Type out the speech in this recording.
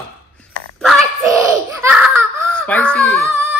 Spicy! Spicy.